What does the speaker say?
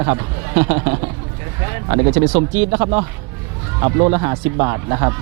ครับ อันนี้ก็จะเป็นส้มจี๊ดนะครับเนาะ อัพโลละ50 บาทนะครับ